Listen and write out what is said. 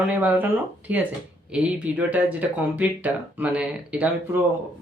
বানানো, ঠিক আছে। এই ভিডিওটা যেটা কমপ্লিটটা, মানে এটা আমি পুরো